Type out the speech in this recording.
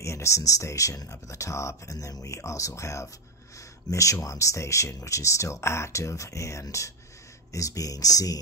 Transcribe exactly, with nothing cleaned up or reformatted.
Anderson Station up at the top, and then we also have Mishawum Station, which is still active and is being seen.